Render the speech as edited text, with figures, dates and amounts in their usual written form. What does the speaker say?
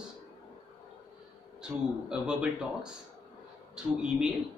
through verbal talks, through email.